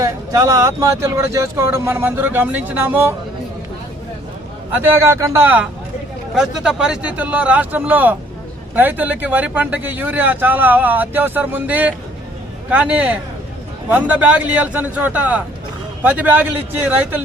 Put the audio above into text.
చాలా ఆత్మహత్యలు కూడా చేసుకోవడం మనం అందరూ గమనించినాము. అదే కాకుండా ప్రస్తుత పరిస్థితుల్లో రాష్ట్రంలో రైతులకి వరి పంటకి యూరియా చాలా అత్యవసరం ఉంది. కానీ 100 బ్యాగులు ఇవ్వాల్సిన చోట 10 బ్యాగులు ఇచ్చి రైతులు.